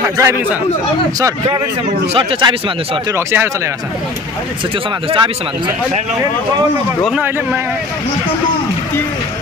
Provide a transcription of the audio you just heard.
Driving sir, sir, sir, त्यो चाबी समात्नु sir, त्यो रक्सी खाएर चलाइरहेको छ सर, त्यो समात्नु, चाबी समात्नु सर, रोक्न अहिले।